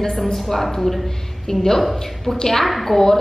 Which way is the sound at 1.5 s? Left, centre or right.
Centre.